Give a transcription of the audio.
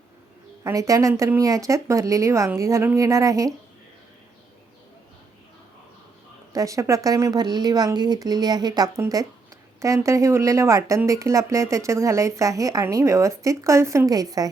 आणि त्यानंतर मी याच्यात भरलेली वांगी घालून घेणार आहे. तर अशा प्रकारे मी भरलेली वांगी घेतलेली आहे टाकून त्यात. त्यानंतर हे उरलेलं वाटण देखील आपल्याला त्याच्यात घालायचं आहे आणि व्यवस्थित कलसून घ्यायचं आहे.